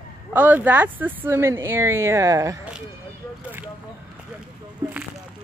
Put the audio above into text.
Oh, that's the swimming area.